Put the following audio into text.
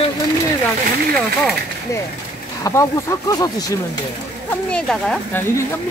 현미라서 네. 밥하고 섞어서 드시면 돼요. 현미에다가요? 네, 이게 현미.